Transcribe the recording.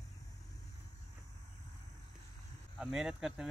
अब मेहनत करते हुए।